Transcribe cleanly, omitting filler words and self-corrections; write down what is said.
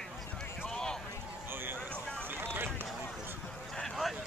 Oh yeah.